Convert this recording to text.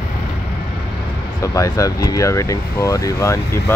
So भाई साहब जी, we are waiting for Ivan की।